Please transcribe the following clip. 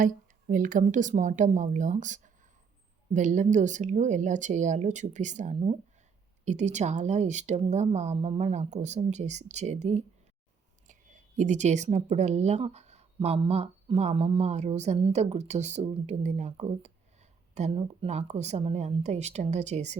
Welcome to smart Amma vlogs. బెల్లం దోశలు ఎలా చేయాలో చూపిస్తాను. ఇది చాలా ఇష్టంగా మా అమ్మమ్మ నా కోసం చేసిచ్చేది. ఇది చేసినప్పుడల్లా మా అమ్మమ్మ ఆ రోజంతా గుర్తొస్తూ ఉంటుంది నాకు. తను నా కోసమని అంత ఇష్టంగా చేసి.